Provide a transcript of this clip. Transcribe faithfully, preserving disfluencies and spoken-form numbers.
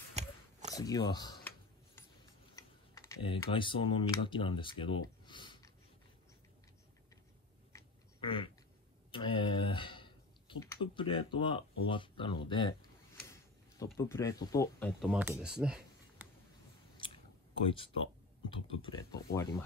次は、えー、外装の磨きなんですけど、うん。えー、トッププレートは終わったので、トッププレートと、えっと、窓ですね。こいつとトッププレート終わりました。